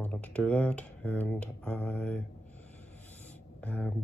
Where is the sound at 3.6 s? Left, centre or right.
Centre.